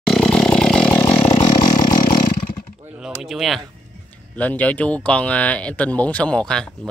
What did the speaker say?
Hello mấy chú nha. Lên chỗ chú con Estin 461 ha.